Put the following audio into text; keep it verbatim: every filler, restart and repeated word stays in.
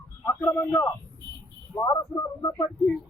అక్రమంగా వారసురాలు ఉన్నప్పటికీ.